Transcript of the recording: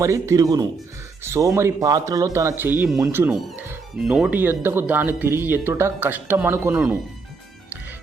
తిరుగును. సోమరి పాత్రలో తన చెయ్యి ముంచును, నోటి యొద్దకు దాన్ని తిరిగి ఎత్తుట కష్టమనుకొనును.